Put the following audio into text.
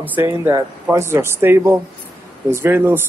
I'm saying that prices are stable. There's very little.